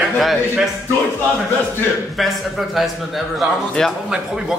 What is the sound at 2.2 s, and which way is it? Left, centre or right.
A man's voice, centre.